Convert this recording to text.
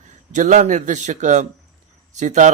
ಜಿಲ್ಲಾ ನಿರ್ದೇಶಕ ಸೀತಾರಾಮ್.